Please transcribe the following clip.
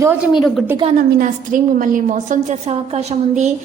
రోజు మీరు గుడ్డిగా నమ్మిన స్త్రీ మిమ్మల్ని మోసం చేసే అవకాశం ఉంది.